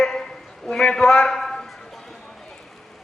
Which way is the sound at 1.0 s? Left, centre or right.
Centre.